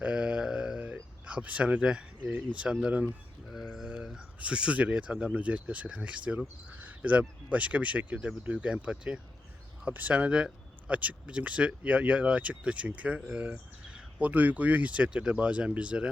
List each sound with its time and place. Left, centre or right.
0.0 s a sound: centre
1.3 s speech: centre
3.5 s speech: centre